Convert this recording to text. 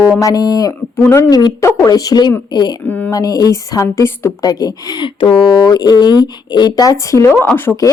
মানে পুনর্নিমিত্ত করেছিল মানে এই শান্তিস্তূপটাকে। তো এটা ছিল অশোকের।